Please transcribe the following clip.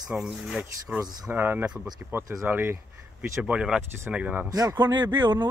Neki skroz nefudbalski potez, ali biće bolje, vratit će se negde, nadam se. Ne, ali ko nije bio na